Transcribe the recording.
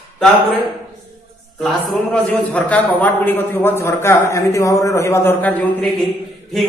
ତାପରେ କ୍ଲାସରୁମର ଯେଉଁ ଝରକା କବାଟ ଗୁଡ଼ିକ ଥିବ, ଝରକା ଏମିତି ଭାବରେ ରହିବା ଦରକାର ଯେଉଁଥିରେ କି ଠିକ।